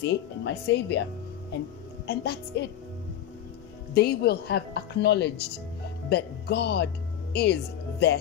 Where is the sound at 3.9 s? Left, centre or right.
Left.